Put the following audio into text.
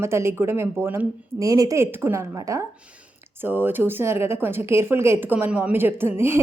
తల్లికి కూడా మేము బోనం నేనైతే ఎత్తుకున్నాను అనమాట. సో చూస్తున్నారు కదా, కొంచెం కేర్ఫుల్గా ఎత్తుకోమని మా మమ్మీ చెప్తుంది.